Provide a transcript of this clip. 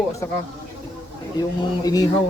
At saka yung inihaw.